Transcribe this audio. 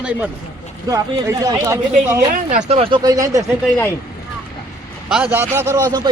નહીં મને. જો આપણે પૈસા નાસ્તો વાસ્તો કરીને આવીને દર્શન કરીને આવી. હા, જાત્રા કરવા છે.